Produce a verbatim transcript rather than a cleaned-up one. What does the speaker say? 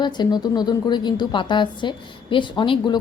পাচ্ছেন নতুন নতুন করে কিন্তু পাতা আসছে, বেশ অনেকগুলো।